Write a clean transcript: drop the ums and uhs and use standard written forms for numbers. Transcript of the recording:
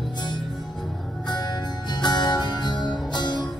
(no speech)